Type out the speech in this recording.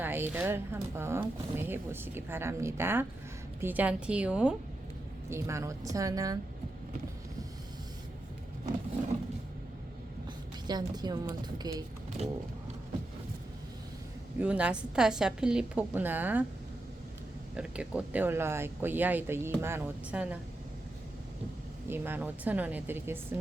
아이를 한번 구매해 보시기 바랍니다. 비잔티움 25,000원. 비잔티움은 두 개 있고, 유나스타샤 필리포브나 이렇게 꽃대 올라와 있고, 이 아이도 25,000원, 25,000원에 드리겠습니다.